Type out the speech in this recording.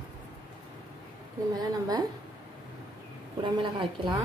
இது மேலே நம்ம குடமிளகாய் வைக்கலாம்.